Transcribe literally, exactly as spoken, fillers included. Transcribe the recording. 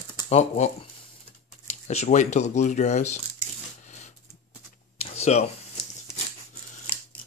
Oh, well, I should wait until the glue dries. So.